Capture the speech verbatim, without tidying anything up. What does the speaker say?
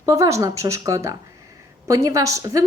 Poważna przeszkoda, ponieważ